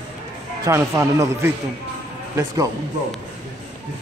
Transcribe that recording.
Trying to find another victim. Let's go. We roll.